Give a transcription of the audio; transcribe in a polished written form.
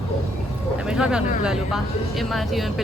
แต่ไม่ชอบอย่างหนึ่งคืออะไรรู้ปะ MRT มันเป็น